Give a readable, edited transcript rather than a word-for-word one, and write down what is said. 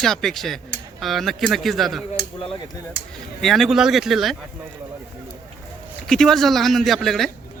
अपेक्षा आहे. नक्की नक्कीच दादा. गुलाला घेतलेले आहेत. याने गुलाल घेतलेला आहे. 8-9 गुलाला घेतलेली. किती वर्ष झाला हा नंदी आपल्याकडे?